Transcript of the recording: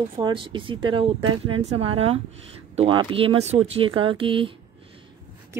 फर्श इसी तरह होता है फ्रेंड्स हमारा। तो आप ये मत सोचिएगा कि।